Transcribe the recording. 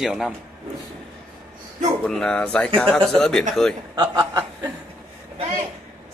Nhiều năm. Con rái cá giữa biển khơi.